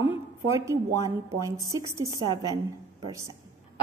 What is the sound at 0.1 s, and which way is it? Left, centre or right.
A woman's voice, centre.